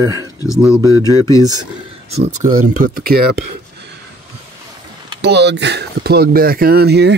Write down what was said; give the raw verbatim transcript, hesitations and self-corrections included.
Just a little bit of drippies. So let's go ahead and put the cap plug, the plug back on here.